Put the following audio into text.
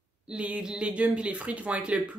Les légumes puis les fruits qui vont être le plus